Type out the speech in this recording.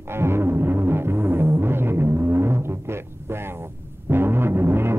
To get down.